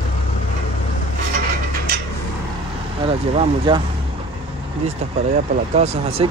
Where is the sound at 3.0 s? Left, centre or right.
Centre.